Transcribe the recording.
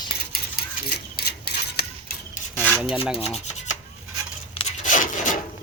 Ay, ganyan lang oh.